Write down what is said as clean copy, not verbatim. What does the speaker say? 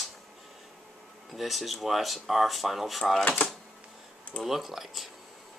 This is what our final product will look like.